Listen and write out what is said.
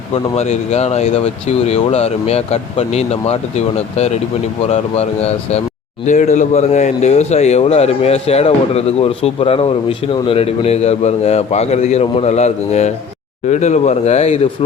பண்ண மாதிரி இருக்குது. ஆனால் இதை வச்சு இவர் எவ்வளோ அருமையாக கட் பண்ணி இந்த மாட்டு தீவனத்தை ரெடி பண்ணி போகிறாரு பாருங்கள். இந்த வீடியோவில் பாருங்கள், இந்த விவசாயி எவ்வளோ அருமையாக சேடை ஓட்டுறதுக்கு ஒரு சூப்பரான ஒரு மிஷினை ஒன்று ரெடி பண்ணியிருக்காரு பாருங்கள். பார்க்குறதுக்கே ரொம்ப நல்லா இருக்குங்க. இந்த வீடியோவில் பாருங்கள், இது.